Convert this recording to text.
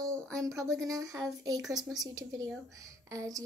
I'm probably gonna have a Christmas YouTube video, as you